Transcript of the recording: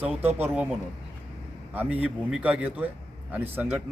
चौथं पर्व म्हणून आम्ही ही भूमिका घेतोय आणि संघटना.